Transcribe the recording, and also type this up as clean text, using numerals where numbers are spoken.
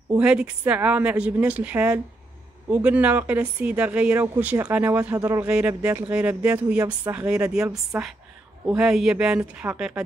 وهذيك الساعة ما عجبناش الحال وقلنا واقيلا السيدة غيره، وكل شيء قنوات هضروا الغيرة بدات الغيرة بدات، وهي بصح غيره ديال بصح، وها هي بانت الحقيقة.